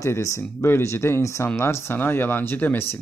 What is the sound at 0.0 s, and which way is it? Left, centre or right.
Speech, left.